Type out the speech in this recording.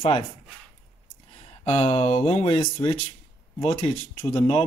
5. When we switch voltage to the